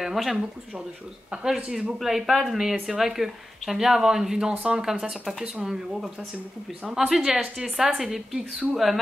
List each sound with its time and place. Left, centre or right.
0.0 s speech: centre
1.3 s speech: centre
5.6 s speech: centre